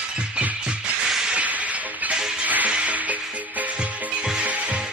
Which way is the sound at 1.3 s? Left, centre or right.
Right.